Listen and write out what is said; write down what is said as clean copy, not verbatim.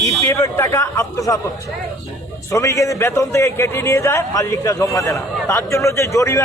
EPF এর টাকা আত্মসাৎ হচ্ছে, শ্রমিকের বেতন থেকে কেটে নিয়ে যায়, মালিকরা জমা দেয় না। তার জন্য যে জরিমানা।